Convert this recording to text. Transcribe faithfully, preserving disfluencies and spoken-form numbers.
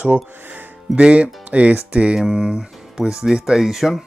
De este, pues de esta edición.